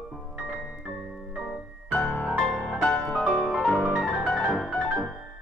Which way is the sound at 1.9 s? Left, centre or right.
Left.